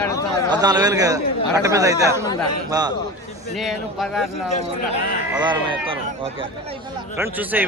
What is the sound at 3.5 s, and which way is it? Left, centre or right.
Speech, centre.